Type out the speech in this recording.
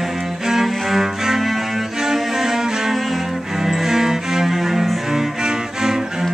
(no speech)